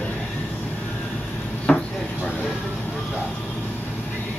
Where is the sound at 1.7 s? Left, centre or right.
Centre.